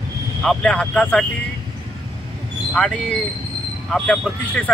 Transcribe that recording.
आपल्या हक्कासाठी आणि आपल्या प्रतिष्ठेसाठी.